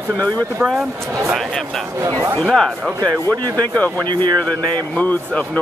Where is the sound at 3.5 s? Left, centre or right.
Centre.